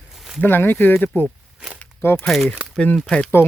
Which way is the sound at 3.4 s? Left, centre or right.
Left.